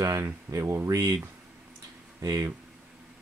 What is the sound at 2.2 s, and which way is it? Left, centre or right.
Speech, right.